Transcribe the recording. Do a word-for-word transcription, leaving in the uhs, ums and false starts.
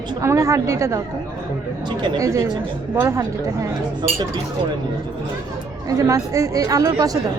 আমাকে হাড্ডিটা দাও তো। চিকেন। এই যে এই যে, বড় হাড্ডিটা, হ্যাঁ। ওটা বিফ করে নিয়ে। এই যে মাছ, এই- এই আলুর পাশে দাও।